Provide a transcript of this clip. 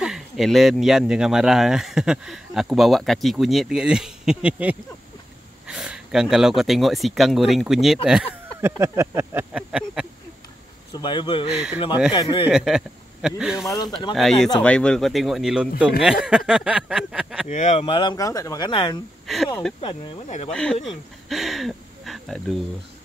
Ellen, Yan, jangan marah eh. Aku bawa kaki kunyit kat sini. Kan kalau kau tengok sikang goreng kunyit eh. Survival weh, kena makan weh. Gila, malam tak ada makanan Ah, ya, tau. Survival kau tengok ni lontong eh. Ya, malam kang tak ada makanan. Oh, hutan mana ada apa-apa ni. Aduh.